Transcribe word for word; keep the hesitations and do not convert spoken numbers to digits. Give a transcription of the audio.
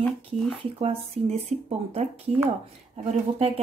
Aqui, ficou assim nesse ponto aqui, ó. Agora, eu vou pegar.